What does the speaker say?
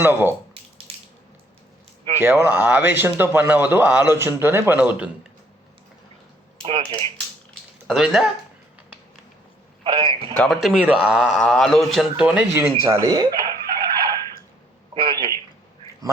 అవ్వవు. కేవలం ఆవేశంతో పని అవ్వదు, ఆలోచనతోనే పని అవుతుంది. గురూజీ. అర్థమైందా? అర్థమైంది. కాబట్టి మీరు ఆ ఆలోచనతోనే జీవించాలి. గురూజీ.